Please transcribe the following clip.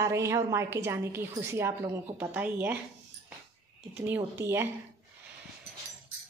रहे हैं और मायके जाने की खुशी आप लोगों को पता ही है कितनी होती है।